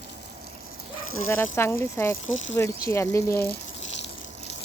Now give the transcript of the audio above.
जरा चांगलीच आहे, खूप वेळची आलेली आहे.